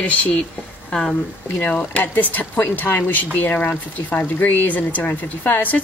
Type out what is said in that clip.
Sheet, you know, at this point in time, we should be at around 55 degrees, and it's around 55, so